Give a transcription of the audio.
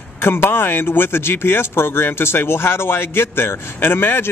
Combined with a GPS program to say, well, how do I get there? And imagine